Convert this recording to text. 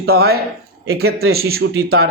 হয়। এক্ষেত্রে শিশুটি তার।